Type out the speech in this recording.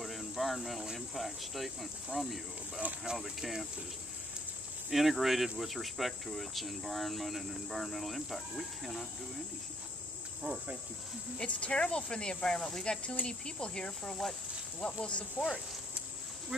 Environmental impact statement from you about how the camp is integrated with respect to its environment and environmental impact, we cannot do anything. Oh, thank you. It's terrible for the environment. We got too many people here for what we'll support.